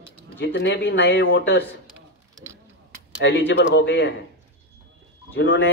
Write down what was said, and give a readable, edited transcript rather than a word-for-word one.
जितने भी नए वोटर्स एलिजिबल हो गए हैं, जिन्होंने।